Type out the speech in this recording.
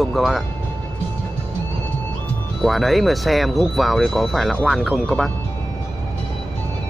Các bác ạ. Quả đấy mà xe em húc vào thì có phải là oan không các bác?